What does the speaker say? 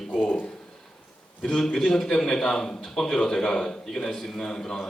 믿고 믿으셨기 때문에 일단 첫 번째로 제가 이겨낼 수 있는 그런.